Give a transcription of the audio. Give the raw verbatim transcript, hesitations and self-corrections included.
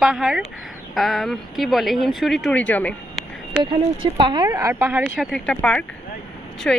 পাহাড় কি বলে হিমছড়ি ট্যুরিজমে। তো এখানে হচ্ছে পাহাড়, আর পাহাড়ের সাথে একটা পার্ক।